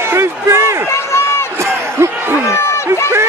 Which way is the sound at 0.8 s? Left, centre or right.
Left.